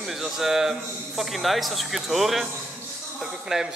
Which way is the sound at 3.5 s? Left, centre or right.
Centre.